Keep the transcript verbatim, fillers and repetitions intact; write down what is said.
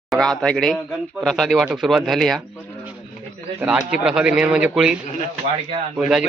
बघा, आता इकडे प्रसादी वाटप सुरुवात झाली हा. तर आजची प्रसादी मेन म्हणजे कुळीत, कुळदाची.